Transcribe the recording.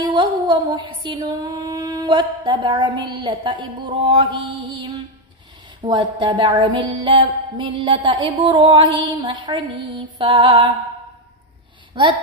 وهو محسن واتبع ملة إبراهيم حنيفا.